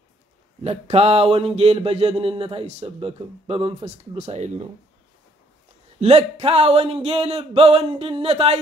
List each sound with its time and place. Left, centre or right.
0.7 s mantra: right
5.9 s mantra: right